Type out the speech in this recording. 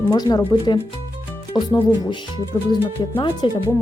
Можна робити основу вужчою, приблизно 15 або